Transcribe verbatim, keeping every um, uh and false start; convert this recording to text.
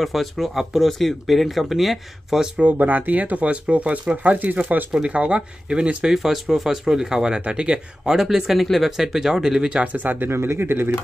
First pro, up pro उसकी parent company है, first pro बनाती है, तो first pro first pro हर चीज़ पे फर्स्ट प्रो लिखा होगा, इवन इस पे भी first pro first pro लिखा हुआ रहता है, ठीक है। ऑर्डर प्लेस करने के लिए वेबसाइट पे जाओ, डिलीवरी चार से सात दिन में मिलेगी, डिलीवरी।